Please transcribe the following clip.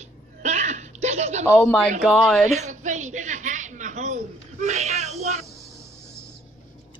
This is the Oh my god. There's a hat in my home. Made out of water.